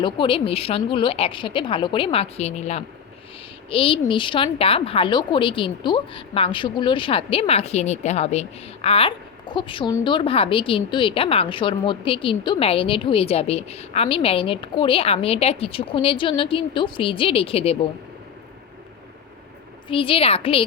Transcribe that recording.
করে মিশ্রণগুলো একসাথে ভালো করে মাখিয়ে নিলাম। এই মিশ্রণটা ভালো করে কিন্তু মাংসগুলোর সাথে মাখিয়ে নিতে হবে, আর খুব সুন্দরভাবে কিন্তু এটা মাংসর মধ্যে কিন্তু ম্যারিনেট হয়ে যাবে। আমি ম্যারিনেট করে আমি এটা কিছুক্ষণের জন্য কিন্তু ফ্রিজে রেখে দেব। ফ্রিজে রাখলে।